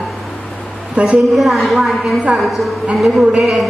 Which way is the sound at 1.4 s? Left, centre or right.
Centre.